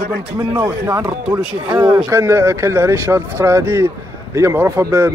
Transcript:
نتمناو حنا نردوا له شي حاجة. وكان العريش هذه الفترة هذه هي معروفة.